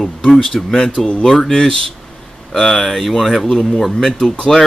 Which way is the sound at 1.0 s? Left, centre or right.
Centre.